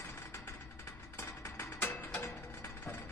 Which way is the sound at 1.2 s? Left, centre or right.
Left.